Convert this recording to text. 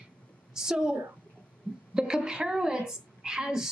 So the Kaiparowits has